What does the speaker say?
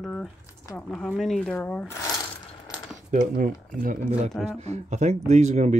I don't know how many there are. No, not gonna be like this. That one. I think these are gonna be.